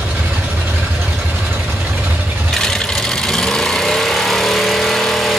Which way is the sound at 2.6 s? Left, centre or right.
Centre.